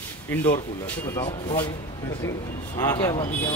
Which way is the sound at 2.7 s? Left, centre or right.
Centre.